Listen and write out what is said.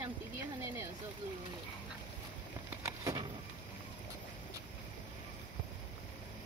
像弟弟和内内有时候是。